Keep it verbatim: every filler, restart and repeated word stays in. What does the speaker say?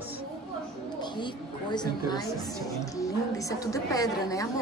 Que coisa mais linda. Isso é tudo pedra, né, amor?